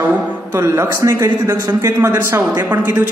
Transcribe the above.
તો લક્ષને કઈ રીતે સંકેતમાં દર્શાવવું તે પણ કીધું છે.